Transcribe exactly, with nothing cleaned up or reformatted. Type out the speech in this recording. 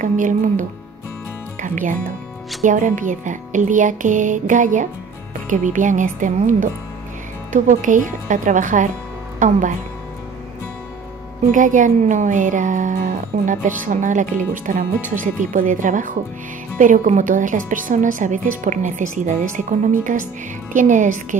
Cambia el mundo? Cambiando. Y ahora empieza el día que Gaia, porque vivía en este mundo, tuvo que ir a trabajar a un bar. Gaia no era una persona a la que le gustara mucho ese tipo de trabajo, pero como todas las personas, a veces por necesidades económicas tienes que